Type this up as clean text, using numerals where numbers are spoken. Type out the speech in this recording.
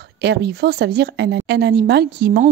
Herbivore, ça veut dire un animal qui mange.